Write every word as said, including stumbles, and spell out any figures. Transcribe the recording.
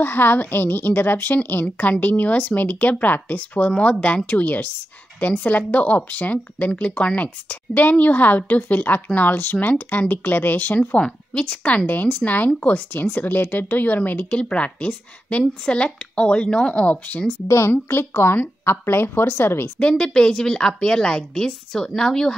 Have any interruption in continuous medical practice for more than two years? Then select the option, then click on next. Then you have to fill acknowledgement and declaration form, which contains nine questions related to your medical practice. Then select all no options, then click on apply for service. Then the page will appear like this. So now you